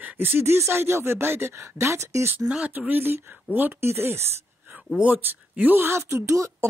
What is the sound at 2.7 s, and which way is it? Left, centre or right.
Speech, right.